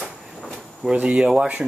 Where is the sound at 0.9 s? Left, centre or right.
Right.